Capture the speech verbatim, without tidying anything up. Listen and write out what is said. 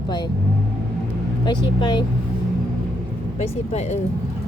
ไป ไปสิไป ไปสิไปเออ